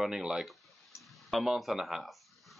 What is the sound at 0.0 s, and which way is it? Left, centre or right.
Speech, centre.